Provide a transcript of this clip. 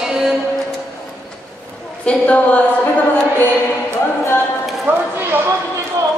先頭は白樺学園川村。